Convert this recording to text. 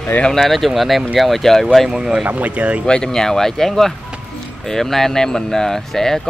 Thì hôm nay nói chung là anh em mình ra ngoài trời quay mọi người. Động ngoài trời. Quay trong nhà hoài chán quá. Thì hôm nay anh em mình sẽ có.